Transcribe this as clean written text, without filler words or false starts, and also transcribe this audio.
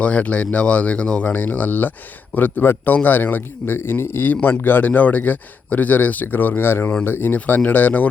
ഹെഡ്ലൈറ്റിന്റെ ഭാഗത്തേക്ക് നോക്കുകയാണെങ്കിൽ നല്ല വെട്ടവും കാര്യങ്ങളൊക്കെ ഉണ്ട്. ഇനി ഈ മഡ് ഗാർഡിന്റെ അവിടെയൊക്കെ ഒരു ചെറിയ സ്റ്റിക്കർ വർക്കും കാര്യങ്ങളുണ്ട്. ഇനി ഫ്രണ്ട് ടയറിനെ കുറിച്ച്.